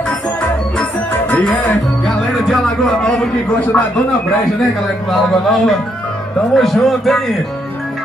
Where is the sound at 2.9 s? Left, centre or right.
Centre.